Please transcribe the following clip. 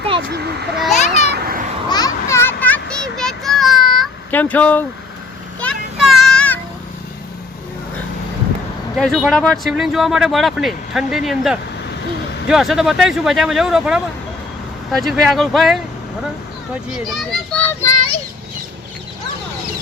કેમ છો? જઈશું ફટાફટ શિવલિંગ જોવા માટે બરફની ઠંડીની અંદર. જો હશે તો બતાવીશું. બજારમાં જવું રહો ફટાફટ. તો અજીતભાઈ આગળ ઊભા છે, બરાબર? તો જઈએ જલ્દી જલ્દી.